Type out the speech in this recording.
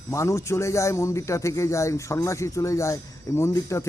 মানুষ চলে যায়, মন্দিরটা থেকে যায়, সন্ন্যাসী চলে যায়, এই মন্দিরটা।